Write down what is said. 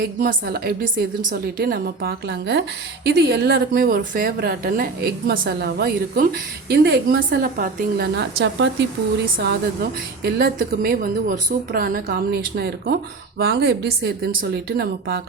Egg masala எப்படி செய்யுதுன்னு சொல்லிட்டு நம்ம பார்க்கலாங்க. இது எல்லாருக்குமே ஒரு ஃபேவரட்டான எக் மசாலாவாக இருக்கும். இந்த எக் மசாலா பார்த்தீங்களன்னா சப்பாத்தி, பூரி, சாதம் எல்லாத்துக்குமே வந்து ஒரு சூப்பரான காம்பினேஷனாக இருக்கும். வாங்க எப்படி செய்யுதுன்னு சொல்லிட்டு நம்ம பார்க்கலாம்.